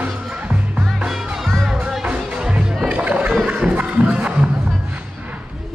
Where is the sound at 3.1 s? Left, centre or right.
Right.